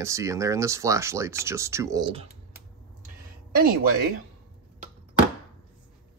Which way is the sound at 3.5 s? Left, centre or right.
Right.